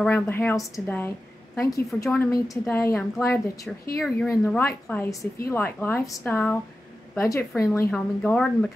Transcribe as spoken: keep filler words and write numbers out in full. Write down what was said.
Around the house today. Thank you for joining me today. I'm glad that you're here. You're in the right place if you like lifestyle, budget-friendly home and garden.